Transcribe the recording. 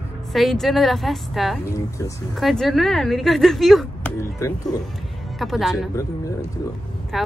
Sei il giorno della festa? Minchia, sì. Qual giorno è? Non mi ricordo più. Il 31. Capodanno. Dicembre 2022. Ciao.